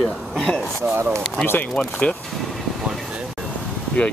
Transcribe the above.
Yeah. So I don't. Are you saying 1/5? 1/5. You gotta